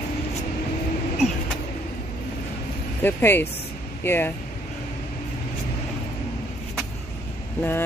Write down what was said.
Good pace. Yeah.